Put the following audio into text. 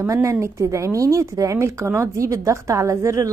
أتمنى انك تدعميني وتدعمي القناة دي بالضغط على زر.